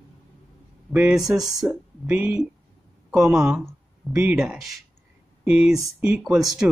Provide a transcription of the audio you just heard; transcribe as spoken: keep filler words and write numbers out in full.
Basis B comma B dash is equals to.